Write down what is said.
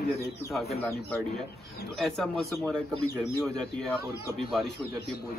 मुझे रेत उठा कर लानी पड़ रही है। तो ऐसा मौसम हो रहा है, कभी गर्मी हो जाती है और कभी बारिश हो जाती है बहुत।